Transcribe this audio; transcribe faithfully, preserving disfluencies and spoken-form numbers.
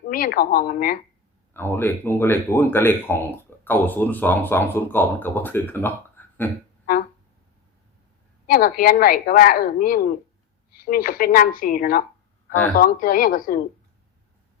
มีหยังเข้าห้องกันไหม เอาเลขนุ่งก็เลขตูนก็เลขของเก้าศูนย์สองสองศูนย์เก้ามันก็บ่ถือกันเนาะ เอา ยังก็เขียนไว้ก็ว่าเออมีหยัง มีก็เป็นน้ำสีแล้วเนาะเขาสองเทื่อยังก็ซื้อ